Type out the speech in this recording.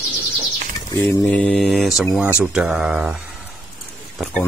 Ini semua sudah terkontrol.